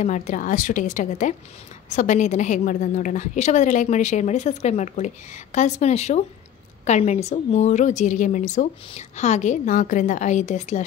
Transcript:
ಮಾಡ್ತೀರಾ, ಅಷ್ಟು ಟೇಸ್ಟ್ ಆಗುತ್ತೆ. ಸೊ ಬನ್ನಿ ಇದನ್ನು ಹೇಗೆ ಮಾಡೋದು ನೋಡೋಣ. ಇಷ್ಟವಾದರೆ ಲೈಕ್ ಮಾಡಿ, ಶೇರ್ ಮಾಡಿ, ಸಬ್ಸ್ಕ್ರೈಬ್ ಮಾಡ್ಕೊಳ್ಳಿ. ಕಾಲು ಸ್ಪೂನಷ್ಟು ಕಾಳುಮೆಣಸು, 3 ಜೀರಿಗೆ ಮೆಣಸು, ಹಾಗೆ 4ರಿಂದ 5 ಎಸ್ಲಷ್ಟು.